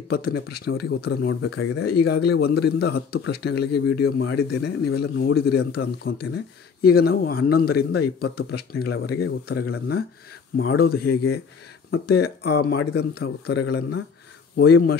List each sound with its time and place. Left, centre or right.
0.1 s speech: left